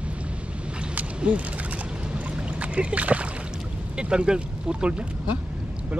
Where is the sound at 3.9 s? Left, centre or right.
Centre.